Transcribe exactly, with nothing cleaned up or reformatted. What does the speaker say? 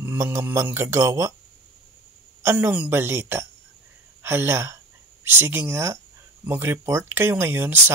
Mga manggagawa, anong balita? Hala, sige nga, mag-report kayo ngayon sa.